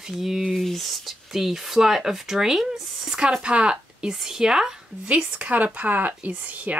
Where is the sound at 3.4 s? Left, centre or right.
Right.